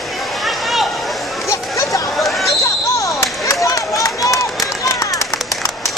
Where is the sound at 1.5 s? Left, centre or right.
Left.